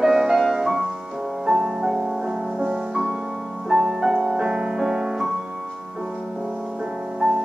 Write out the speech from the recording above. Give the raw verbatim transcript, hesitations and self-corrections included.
(no speech)